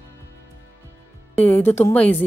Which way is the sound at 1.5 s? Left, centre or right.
Centre.